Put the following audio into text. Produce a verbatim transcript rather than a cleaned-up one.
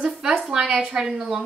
The first liner I tried in a long